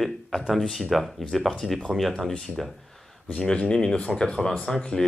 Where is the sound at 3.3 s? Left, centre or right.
Left.